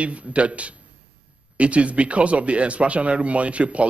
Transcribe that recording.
That it is because of the expansionary monetary policy.